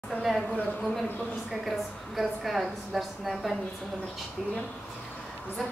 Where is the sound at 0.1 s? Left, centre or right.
Centre.